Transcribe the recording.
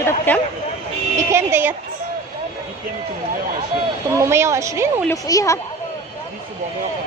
كده بكام؟ بكام ديت؟ دي بتعمل 820. 820. واللي فوقيها؟ دي 750.